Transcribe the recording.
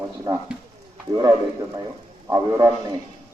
సంబంధించిన వివరాలు ఏవైతే ఉన్నాయో ఆ వివరాలని.